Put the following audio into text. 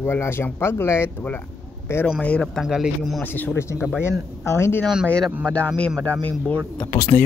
Wala siyang fog light, wala. Pero mahirap tanggalin yung mga accessories ng kabayan. Oh, hindi naman mahirap, madaming bolt. Tapos na.